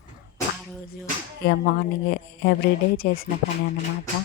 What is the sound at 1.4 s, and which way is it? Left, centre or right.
Speech, left.